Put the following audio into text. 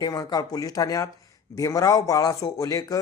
Mahankal police ठाण्यात भीमराव बाळासो ओलेकर.